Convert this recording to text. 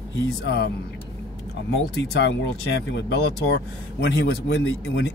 He's a multi-time world champion with Bellator. When he was when the when.